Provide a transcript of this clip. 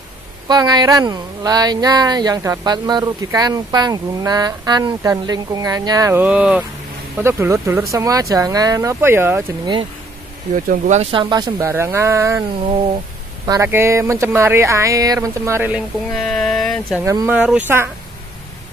Pengairan lainnya yang dapat merugikan penggunaan dan lingkungannya. Oh, untuk dulur-dulur semua jangan apa ya jenenge ya, aja buang sampah sembarangan. Oh, marake mencemari air, mencemari lingkungan, jangan merusak.